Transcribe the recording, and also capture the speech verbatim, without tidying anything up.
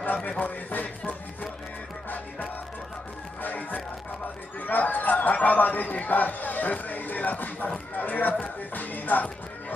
Las mejores exposiciones de calidad, Cosa Cruz Racer acaba de llegar, acaba de llegar, el rey de las pistas y carreras clandestinas. El premio.